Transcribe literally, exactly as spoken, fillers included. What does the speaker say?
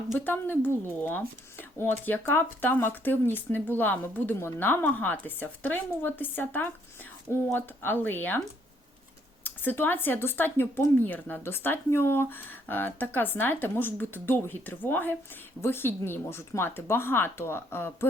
Як би там не було, от, яка б там активність не була, ми будемо намагатися втримуватися, так? От, але ситуація достатньо помірна, достатньо е, така, знаєте, можуть бути довгі тривоги, вихідні можуть мати багато е,